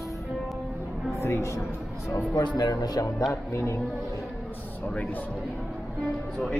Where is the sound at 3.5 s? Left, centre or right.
Left.